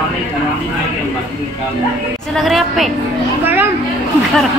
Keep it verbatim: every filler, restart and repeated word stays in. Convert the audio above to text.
कैसे लग रहे हैं आप पे? गरम। गरम।